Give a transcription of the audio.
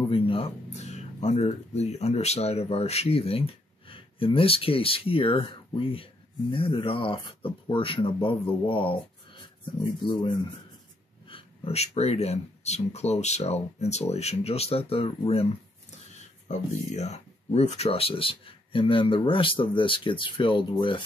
Moving up under the underside of our sheathing. In this case here, we netted off the portion above the wall and we blew in or sprayed in some closed cell insulation just at the rim of the roof trusses. And then the rest of this gets filled with